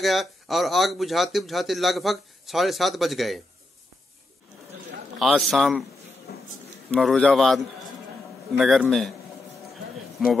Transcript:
गया और आग बुझाते बुझाते लगभग 7:30 बज गए। आज शाम नौरोजाबाद नगर में।